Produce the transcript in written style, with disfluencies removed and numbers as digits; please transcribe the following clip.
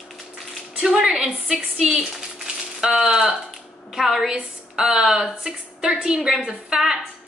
260 calories, 13 grams of fat.